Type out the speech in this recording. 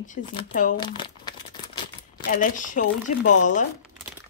Então, ela é show de bola.